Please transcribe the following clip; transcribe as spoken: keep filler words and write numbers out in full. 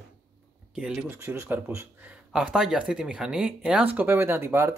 Και λίγους ξηρούς καρπούς. Αυτά για αυτή τη μηχανή. Εάν σκοπεύετε να την πάρετε,